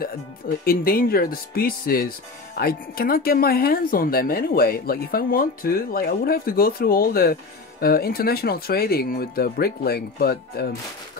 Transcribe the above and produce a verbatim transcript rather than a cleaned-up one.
Endangered species. I cannot get my hands on them anyway. Like, if I want to, like, I would have to go through all the uh, international trading with the Bricklink, but um,